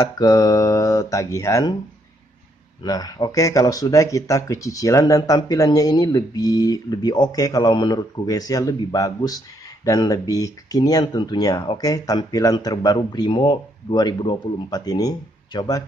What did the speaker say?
Ke tagihan. Nah, oke, kalau sudah kita ke cicilan dan tampilannya ini lebih oke kalau menurutku guys ya, lebih bagus dan lebih kekinian tentunya. Oke, tampilan terbaru BRImo 2024 ini. Coba.